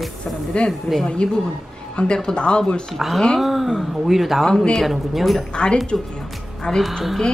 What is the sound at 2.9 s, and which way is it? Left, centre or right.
Speech, centre.